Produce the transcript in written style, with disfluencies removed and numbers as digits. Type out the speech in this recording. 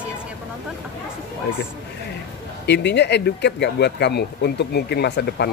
Antusiasnya penonton, aku pasti puas. Oke. Intinya educate nggak buat kamu untuk mungkin masa depan?